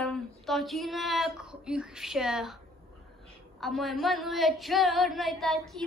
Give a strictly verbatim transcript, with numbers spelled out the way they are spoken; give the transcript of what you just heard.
Tatínek jich všech. A moje jméno je Černý tatínek.